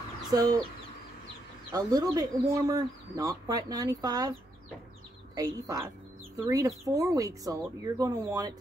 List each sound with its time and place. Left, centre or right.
0.3 s speech: centre
1.7 s speech: centre